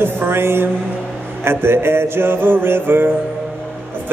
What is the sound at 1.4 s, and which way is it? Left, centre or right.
Mantra, right.